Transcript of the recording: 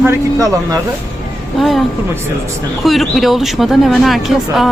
Hareketli alanlarda kurmak istiyoruz bu sistemi. Kuyruk bile oluşmadan hemen herkes.